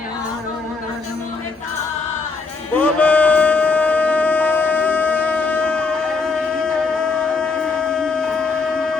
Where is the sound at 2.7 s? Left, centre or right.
Centre.